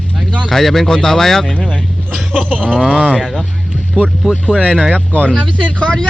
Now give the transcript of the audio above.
ใครจะเป็นคนต่อไปครับ อ๋อ พูดอะไรหน่อยครับก่อน อภิสิทธิ์ขออนุญา